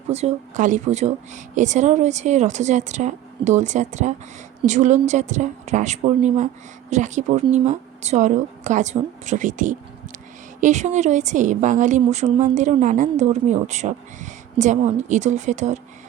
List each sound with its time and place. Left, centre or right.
0.1 s a woman's voice: right